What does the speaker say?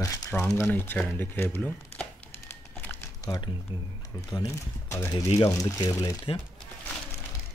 స్ట్రాంగ్గానే ఇచ్చాడండి cable, cotton తోని బాగా హెవీగా ఉంది కేబుల్ అయితే.